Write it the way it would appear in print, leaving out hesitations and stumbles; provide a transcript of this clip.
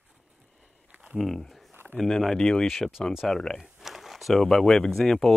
And then ideally ships on Saturday. So by way of example,